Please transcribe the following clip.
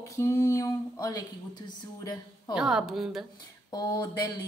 Pouquinho, olha que gostosura. Ó a bunda. Oh, delícia.